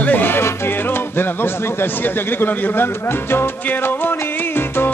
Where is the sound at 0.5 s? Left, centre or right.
Left.